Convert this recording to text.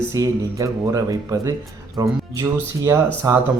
அரிசியை நீங்கள் ஊற வைப்பது ரொம்ப ஜூஸியாக சாதம்.